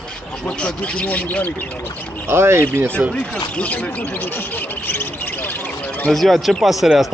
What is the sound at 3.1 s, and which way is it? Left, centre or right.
Speech, centre.